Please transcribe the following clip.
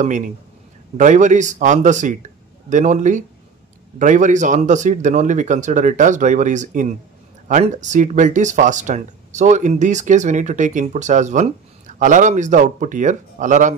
Meaning driver is on the seat, then only driver is on the seat, then only we consider it as driver is in, and seat belt is fastened. So in this case we need to take inputs as 1. Alarm is the output here. Alarm.